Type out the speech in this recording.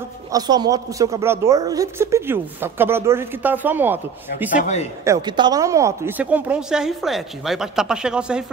A sua moto com o seu carburador, do jeito que você pediu. Tá com o carburador do jeito que tá a sua moto. É o que tava aí. É o que tava na moto. E você comprou um CR Flat. Vai tá pra chegar o CR Flat.